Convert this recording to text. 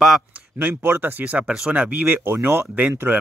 No importa si esa persona vive o no dentro de la